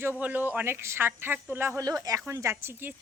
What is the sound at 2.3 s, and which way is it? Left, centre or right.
Speech, right.